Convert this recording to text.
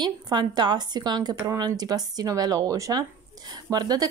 Fantastico anche per un antipastino veloce. Guardate.